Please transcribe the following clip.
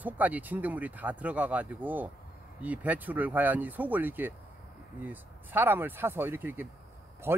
속까지 진드물이 다 들어가 가지고 이 배추를 과연 이 속을 이렇게 이 사람을 사서 이렇게.